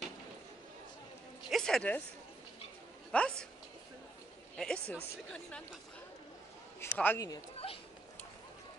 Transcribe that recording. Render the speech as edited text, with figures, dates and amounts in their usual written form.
Ist er das? Was? Er ist es. Wir können ihn einfach fragen. Ich frage ihn jetzt.